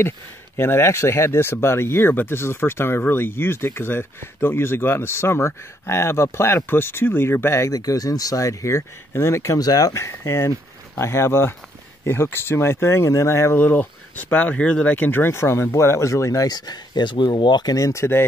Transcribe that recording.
And I've actually had this about a year, but this is the first time I've really used it because I don't usually go out in the summer. I have a Platipus 2-liter bag that goes inside here, and then it comes out, and I have it hooks to my thing, and then I have a little spout here that I can drink from. And boy, that was really nice as we were walking in today.